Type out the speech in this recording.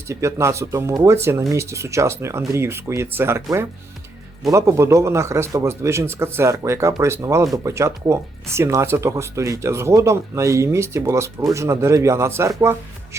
1215 році на місці сучасної Андріївської церкви була побудована Хрестовоздвиженська церква, яка проіснувала до початку 17 століття. Згодом на її місці була споруджена дерев'яна церква,